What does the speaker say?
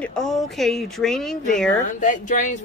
Okay, you're draining there. That drains.